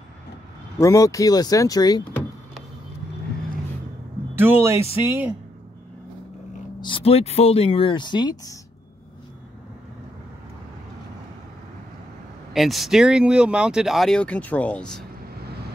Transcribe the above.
Remote keyless entry, dual AC, split folding rear seats, and steering wheel mounted audio controls.